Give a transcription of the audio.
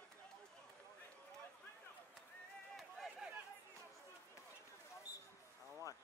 I want.